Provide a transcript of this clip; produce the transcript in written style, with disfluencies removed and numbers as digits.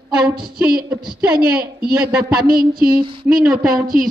O uczczenie jego pamięci minutą ciszy.